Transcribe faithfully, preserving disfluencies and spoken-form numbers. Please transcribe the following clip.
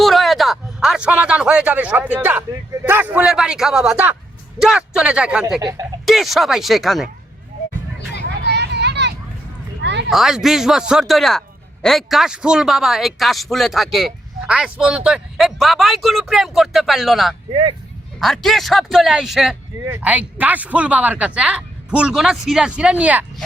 দূর হয়ে যা, আর সমাধান হয়ে যাবে সব কিছু। যা, কাশফুলের বাড়ি খা বাবা, যা যা, চলে যা এখান থেকে। কি সবাই সেখানে। আজ বিশ বছর ধরে এই কাশফুল বাবা এই কাশফুলে থাকে, আজ পর্যন্ত এই বাবাই কোনো প্রেম করতে পারলো না, আর কে সব চলে আইসে এই কাশফুল বাবার কাছে, হ্যাঁ? ফুলগোনা সিরা সিরা নিয়ে।